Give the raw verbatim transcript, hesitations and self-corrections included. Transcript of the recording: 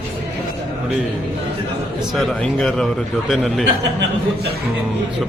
ನೋಡಿ, S R Iyengar ಅವರ ಜೊತೆಯಲ್ಲಿ. ಮ್, ಸ್ವಲ್ಪ.